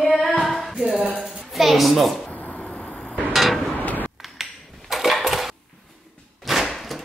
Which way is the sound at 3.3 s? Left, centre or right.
Centre.